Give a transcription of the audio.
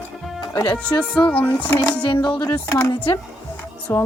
Öyle açıyorsun, onun içine içeceğini dolduruyorsun anneciğim. Sonra